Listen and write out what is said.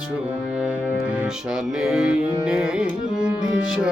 দিশা নেই নেই দিশা।